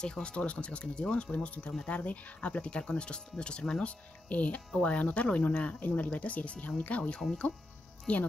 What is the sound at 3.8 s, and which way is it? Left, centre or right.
Speech, left.